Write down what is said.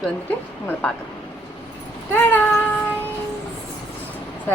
வந்துட்டு உங்களை பார்க்குறேன்.